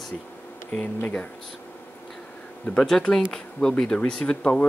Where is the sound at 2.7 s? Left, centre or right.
Centre.